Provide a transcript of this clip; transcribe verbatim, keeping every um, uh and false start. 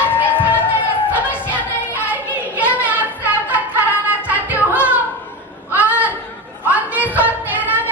आपके सामने ये समस्या नहीं आएगी, ये मैं आपसे अवगत कराना चाहती हूँ। और उन्नीस सौ तेरह।